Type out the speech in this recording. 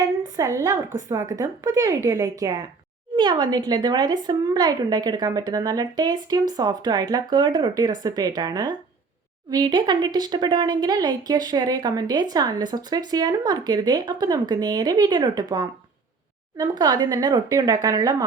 Friends, എല്ലാവർക്കും സ്വാഗതം പുതിയ വീഡിയോയിലേക്ക്. ഇന്ന് ഞാൻ വന്നിട്ടുള്ളത് വളരെ സിമ്പിളായിട്ട് ഉണ്ടാക്കിയെടുക്കാൻ പറ്റുന്ന നല്ല ടേസ്റ്റിയും സോഫ്റ്റും ആയിട്ടുള്ള കേർഡ് റൊട്ടി റെസിപ്പി ആയിട്ടാണ്. വീഡിയോ കണ്ടിട്ട് ഇഷ്ടപ്പെടുവാണെങ്കിൽ ലൈക്ക് ചെയ്യുക, ഷെയർ ചെയ്യുക, കമൻറ്റ് ചെയ്യുക, ചാനൽ സബ്സ്ക്രൈബ് ചെയ്യാനും മറക്കരുതേ. അപ്പോൾ നമുക്ക് നേരെ വീഡിയോയിലോട്ട് പോകാം. നമുക്ക് ആദ്യം തന്നെ റൊട്ടി ഉണ്ടാക്കാനുള്ള